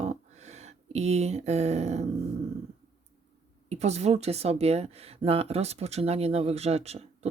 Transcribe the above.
I pozwólcie sobie na rozpoczynanie nowych rzeczy.